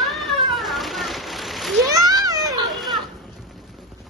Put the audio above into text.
Yeah!